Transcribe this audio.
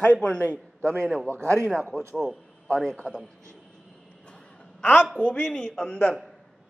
પણ નહીં, તમે એને વઘારી નાખો છો અને ખતમ થશે. આ કોબીની અંદર.